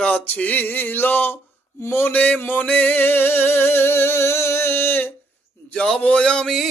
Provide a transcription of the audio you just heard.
ছিল মনে মনে যাব আমি।